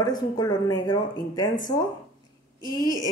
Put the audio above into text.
Es un color negro intenso y